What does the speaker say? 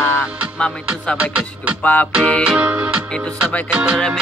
Mami, tú sabes que soy tu papi. Y tú sabes que tú eres mi.